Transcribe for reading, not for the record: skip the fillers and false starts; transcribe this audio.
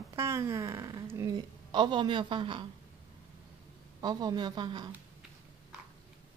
棒啊！你 OFO 没有放好，OFO 没有放好。